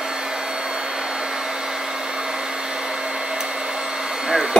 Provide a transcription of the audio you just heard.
There we go.